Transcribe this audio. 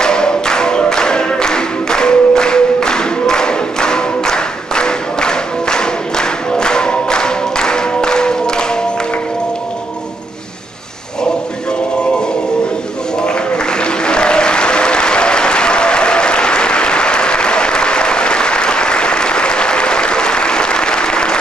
Off we go into the water.